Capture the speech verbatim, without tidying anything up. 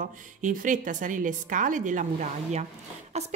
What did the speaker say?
In fretta salì le scale della muraglia.